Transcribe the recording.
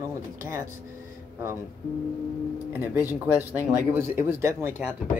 On with these cats? And the Vision Quest thing, like it was definitely captivating.